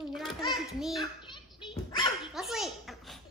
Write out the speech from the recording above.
You're not gonna catch me. Leslie!